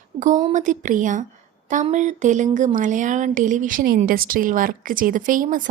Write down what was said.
ഗോമതി പ്രിയ Tamil, Telugu, Malayalam television ഇൻഡസ്ട്രിയിൽ work ചെയ്ത് famous.